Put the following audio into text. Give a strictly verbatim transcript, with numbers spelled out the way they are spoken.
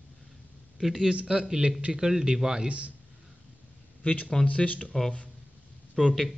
It is a electrical device which consists of protective.